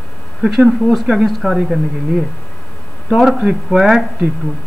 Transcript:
Friction force के against कार्य करने के लिए torque required T2।